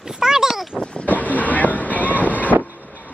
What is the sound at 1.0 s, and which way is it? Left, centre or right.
Vehicle, left.